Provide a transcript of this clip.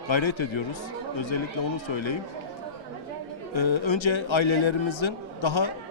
Gayret ediyoruz. Özellikle onu söyleyeyim. Önce ailelerimizin daha